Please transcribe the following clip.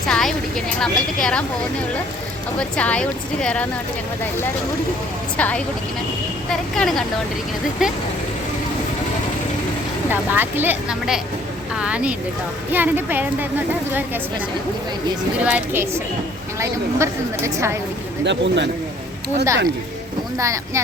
ചായ കുടിക്കണം. ഞങ്ങൾ അമ്പലത്തിൽ കയറാൻ പോകുന്നേ ഉള്ളൂ. അപ്പോൾ ഒരു ചായ കുടിച്ചിട്ട് കയറാമെന്ന് പറഞ്ഞിട്ട് ഞങ്ങളത് എല്ലാവരും കൂടി ചായ കുടിക്കുന്ന തിരക്കാണ് കണ്ടുകൊണ്ടിരിക്കുന്നത്. ബാക്കിൽ നമ്മുടെ ആനയുണ്ട് കേട്ടോ. ഈ ആനന്റെ പേരെന്തായിരുന്നു കേട്ടോ? ഗുരുവായൂർ കേശവൻ. ഗുരുവായൂർ കേശവൻ. ഞങ്ങളതിന്റെ മുമ്പത്ത് നിന്നിട്ട് ചായ കുടിക്കുന്നത്. പൂന്താനം. പൂന്താനം. പൂന്താനം. ഞാൻ.